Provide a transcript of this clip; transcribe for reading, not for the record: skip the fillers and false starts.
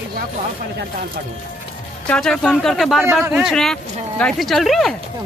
चाचा फोन करके बार बार पूछ रहे हैं गायत्री चल रही है।